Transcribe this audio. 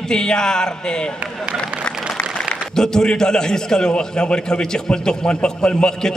تیار دی. د تورې ډله هیڅکله وخت نه ورکوي چې خپل دښمن په خپل مخ کې.